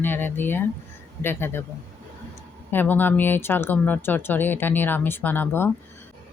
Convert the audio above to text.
নেড়ে দিয়ে ঢেকে দেব। এবং আমি এই চাল কুমড়োর চচ্চড়ি এটা নিরামিষ বানাবো।